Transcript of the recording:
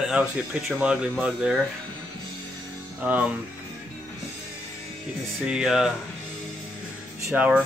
And obviously a picture Mogly mug there. You can see shower.